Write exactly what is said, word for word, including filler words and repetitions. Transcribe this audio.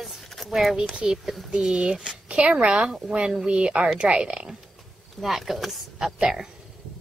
Where we keep the camera when we are driving. That goes up there.